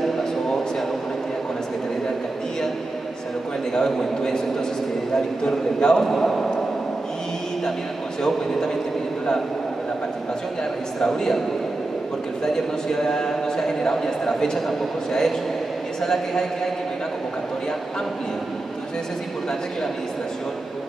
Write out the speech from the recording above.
Se habló con la Secretaría de la Alcaldía, se habló con el delegado de Juventud en ese entonces, que era Víctor Delgado, y también al Consejo, pues netamente pidiendo la participación de la registraduría, porque el flyer no se ha generado y hasta la fecha tampoco se ha hecho. Y esa es la queja de que hay, que no hay una convocatoria amplia. Entonces es importante que la administración